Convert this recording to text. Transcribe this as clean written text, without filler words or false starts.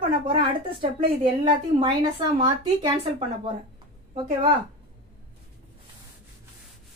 பண்ண போகிறேன், அடுத்த ஸ்டெப்பில் இது எல்லாத்தையும் மைனஸாக மாற்றி கேன்சல் பண்ண போகிறேன். ஓகேவா?